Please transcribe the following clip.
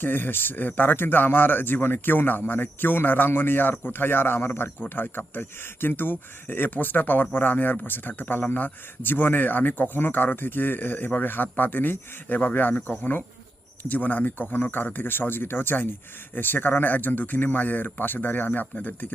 তারা কিন্তু আমার জীবনে কেউ না, মানে কেউ না। রাঙ্গুনিয়া আর কোথায় আর আমার বাড়ি কোথায় কাপ্তাই। কিন্তু এই পোস্টটা পাওয়ার পরে আমি আর বসে থাকতে পারলাম না। জীবনে আমি কখনো কারো থেকে এভাবে হাত পাতিনি, এভাবে আমি কখনো জীবনে আমি কখনো কারো থেকে সহযোগিতাও চাইনি। সে কারণে একজন দুঃখিনী মায়ের পাশে দাঁড়িয়ে আমি আপনাদের থেকে।